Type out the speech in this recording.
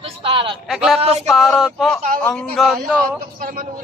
Eclectus parrot po. Ang ganda oh.